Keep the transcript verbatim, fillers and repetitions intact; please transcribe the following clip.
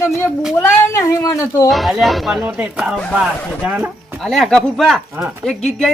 મેં બોલાયો નહીં મને તો. અલ્યા પનોતે તારો બા છે જાના. અલ્યા ગફુરભા, હા. એક ગીત ગાઈ.